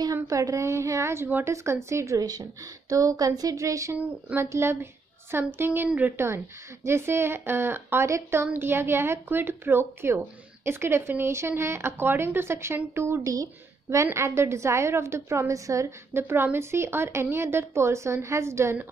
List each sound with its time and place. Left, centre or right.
0.0 s a woman's voice: right